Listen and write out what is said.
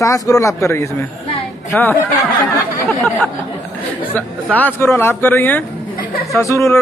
सास को रोल आप कर रही है इसमें? हाँ, सास को रोल आप कर रही हैं, ससुर।